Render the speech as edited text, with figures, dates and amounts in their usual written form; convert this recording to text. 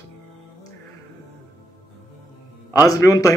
آز میون تۄہہِ۔